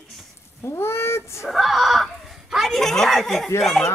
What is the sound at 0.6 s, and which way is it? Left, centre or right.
Speech, left.